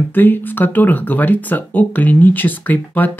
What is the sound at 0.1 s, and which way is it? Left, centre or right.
Speech, left.